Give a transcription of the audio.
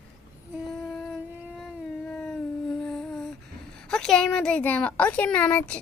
Okay, mama. Okay, mama.